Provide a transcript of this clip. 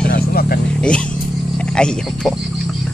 Langsung makan. Ayo, po.